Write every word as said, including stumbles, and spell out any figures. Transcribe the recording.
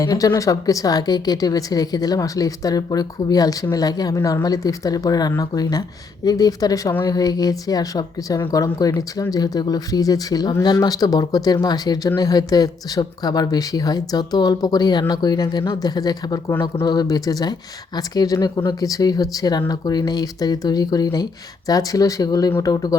এর জন্য সব কিছু আগেই কেটে বেছে রেখে দিলাম। আসলে ইফতারের পরে খুবই আলসেমি লাগে, আমি নর্মালি তো ইফতারের পরে রান্না করি না। এদিক দিয়ে ইফতারের সময় হয়ে গিয়েছে আর সব কিছু আমি গরম করে নিচ্ছিলাম, যেহেতু এগুলো ফ্রিজে ছিল। রমজান মাস তো বরকতের মাস, এর জন্যই হয়তো এত সব খাবার বেশি হয়। যত অল্প করেই রান্না করি না কেন দেখা যায় খাবার কোনো না কোনোভাবে বেঁচে যায়। আজকে এর জন্য কোনো কিছুই হচ্ছে রান্না করি নাই, ইফতারি তৈরি করি নাই, যা ছিল সেগুলোই মোটামুটি।